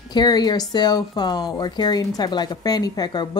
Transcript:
Carry your cell phone or carry any type of like a fanny pack or